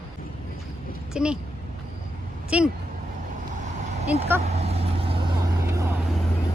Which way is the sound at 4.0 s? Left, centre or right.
Centre.